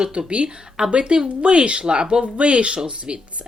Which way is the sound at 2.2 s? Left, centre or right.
Right.